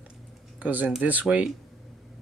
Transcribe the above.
Goes in this way.